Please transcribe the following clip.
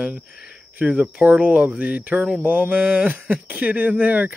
Through the portal of the eternal moment. Get in there.